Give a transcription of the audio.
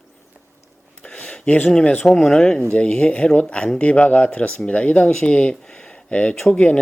예수님의 소문을 이제 헤롯 안디바가 들었습니다. 이 당시 초기에는